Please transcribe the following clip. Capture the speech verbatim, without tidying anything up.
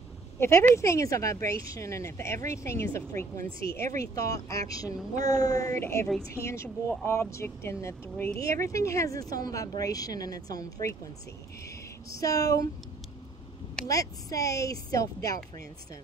If everything is a vibration and if everything is a frequency, every thought, action, word, every tangible object in the three D, everything has its own vibration and its own frequency. So let's say self-doubt, for instance.